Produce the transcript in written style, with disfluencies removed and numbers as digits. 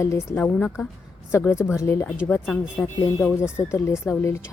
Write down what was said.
लेस लावू नका, सगळंच भरलेलं अजिबात चांगलं दिसणार. प्लेन ब्लाऊज असतं तर लेस लावलेली छान.